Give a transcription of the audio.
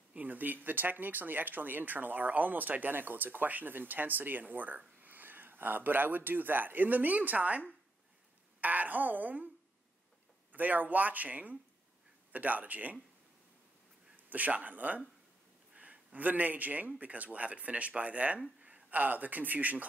You know, the techniques on the external and the internal are almost identical. It's a question of intensity and order. But I would do that. In the meantime, at home, they are watching the Tao Te Ching, the Shanghan Lun, the Neijing, because we'll have it finished by then, the Confucian